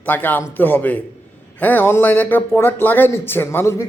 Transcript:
তাকে আনতে হবে। হ্যাঁ, অনলাইনে একটা প্রোডাক্ট লাগাই নিচ্ছেন, মানুষ।